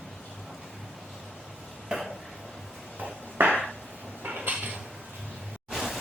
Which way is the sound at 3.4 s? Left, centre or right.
Right.